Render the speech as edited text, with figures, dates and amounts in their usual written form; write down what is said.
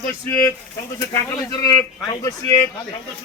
1400, 1400 काकाला विचार रे, 1400, 1400.